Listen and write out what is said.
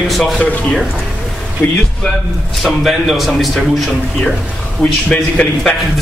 Software here. We used to have some vendor, some distribution here, which basically packaged the